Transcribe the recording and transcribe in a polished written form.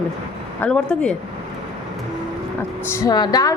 আলু ভর্তা দিয়ে? আচ্ছা, ডাল।